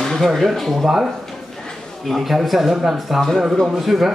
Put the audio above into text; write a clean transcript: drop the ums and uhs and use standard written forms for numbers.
Höger, två varv. In i karusellen, vänsterhanden över Daniels huvud.